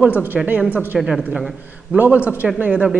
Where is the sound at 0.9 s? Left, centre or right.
Centre.